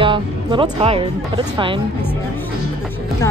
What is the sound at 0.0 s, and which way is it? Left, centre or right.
Speech, centre.